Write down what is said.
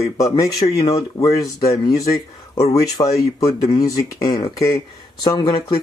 But make sure you know where's the music or which file you put the music in, okay? So I'm gonna click.